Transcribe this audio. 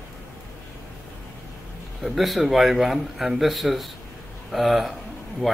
So this is y1 and this is y.